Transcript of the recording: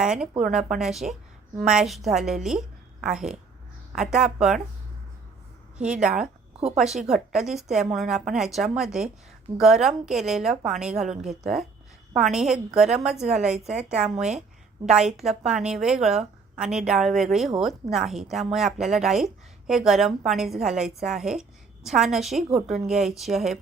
आणि पूर्णपणे अशी मॅश झालेली आहे. आता आपण ही डाळ खूप अशी घट्ट दिसते म्हणून आपण ह्याच्यामध्ये गरम केलेलं पाणी घालून घेतो आहे. पाणी हे गरमच घालायचं आहे, त्यामुळे डाळीतलं पाणी वेगळं आणि डाळ वेगळी होत नाही, त्यामुळे आपल्याला डाळीत हे गरम पाणीच घालायचं आहे. छान अशी घोटून घ्यायची आहे.